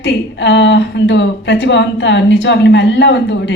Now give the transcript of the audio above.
ಒಂದು ಪ್ರತಿಭಾವಂತ ನಿಜವಾಗ್ಲೂ ನಿಮ್ಮೆಲ್ಲ ಒಂದು.